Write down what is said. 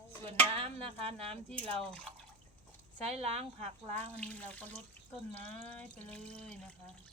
ส่วนน้ำนะคะ น้ำที่เรา ใช้ล้างผักล้างอันนี้เราก็รดต้นไม้ไปเลยนะคะ